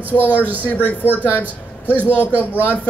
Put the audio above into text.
12 Hours of Sebring 4 times. Please welcome Ron.